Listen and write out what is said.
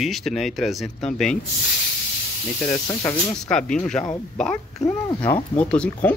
Né? E 300 também. Bem interessante, tá vendo uns cabinhos já, ó, bacana, ó, motorzinho.